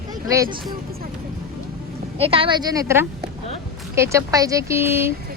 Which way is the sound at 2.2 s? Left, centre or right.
Centre.